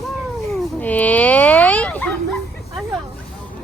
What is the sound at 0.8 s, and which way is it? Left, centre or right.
Speech, centre.